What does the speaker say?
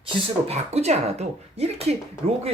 지수로 바꾸지 않아도 이렇게 로그.